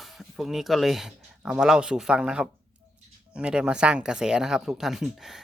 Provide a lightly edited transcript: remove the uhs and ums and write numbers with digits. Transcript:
พวกนี้ก็เลยเอามาเล่าสู่ฟังนะครับ ไม่ได้มาสร้างกระแสนะครับ ทุกท่าน